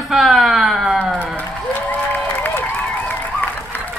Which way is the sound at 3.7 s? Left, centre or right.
Left.